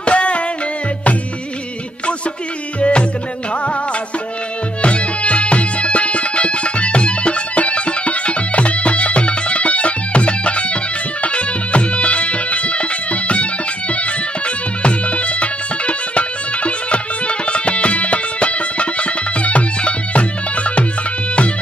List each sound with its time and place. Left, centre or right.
0.0 s music: left
2.8 s music: left
4.8 s music: left